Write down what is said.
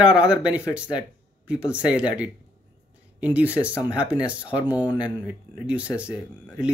There are other benefits that people say that it induces some happiness hormone and it releases